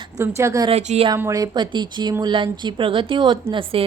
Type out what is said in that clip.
तुमच्या घराची यामुळे पतीची, मुलांची प्रगती होत नसेल.